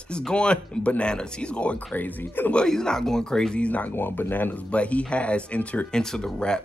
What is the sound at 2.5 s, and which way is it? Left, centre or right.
Speech, centre.